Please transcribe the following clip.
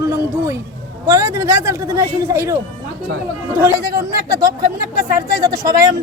নং 2। পরের দিন রেজাল্টের দিন শুনেছি এইরকম। তো এই জায়গায় অন্য একটা দক্ষ এমন একটা স্যার চাই যাতে সবাই।